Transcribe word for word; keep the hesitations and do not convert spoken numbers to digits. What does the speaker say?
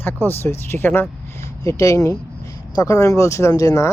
থাকোস, ওই ঠিকানা এটাই নি। তখন আমি বলছিলাম যে না।